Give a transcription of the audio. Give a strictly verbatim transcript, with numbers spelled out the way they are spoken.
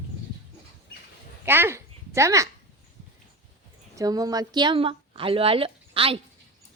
કા જમા જમવામાં કેમ? હાલો હાલો આય.